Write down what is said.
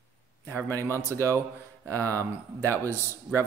however many months ago. That was